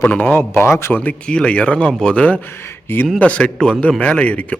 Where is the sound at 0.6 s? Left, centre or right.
Left.